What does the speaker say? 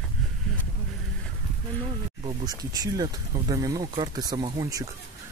Бабушки чилят в домино, карты, самогончик.